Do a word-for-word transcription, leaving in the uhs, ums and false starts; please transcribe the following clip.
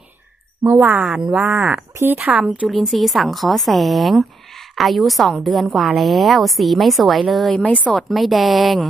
เมื่อวานว่าพี่ทำจุลินทรีย์สังเคราะห์แสง อายุสองเดือนกว่าแล้ว สีไม่สวยเลย ไม่สดไม่แดง